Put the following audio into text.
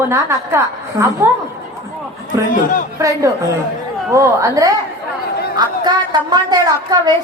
ನಾನ್ ಅಕ್ಕ, ಅಮ್ಮು friend. Friend. ಓ, ಅಂದ್ರೆ ಅಕ್ಕ ತಮ್ಮ ಅಂತ ಹೇಳು, ಅಕ್ಕ.